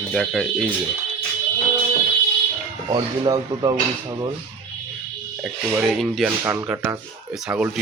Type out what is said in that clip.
দেখায় এই যে অরিজিনাল তোতাপুরি ছাগল, একেবারে ইন্ডিয়ান কানকাটা ছাগলটি।